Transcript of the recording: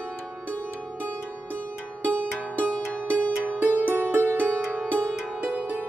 (no speech)